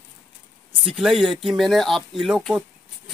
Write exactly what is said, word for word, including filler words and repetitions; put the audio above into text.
सिखलाई है कि मैंने आप ये लोग को।